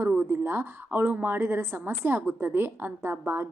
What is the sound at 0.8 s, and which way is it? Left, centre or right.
A woman's voice, right.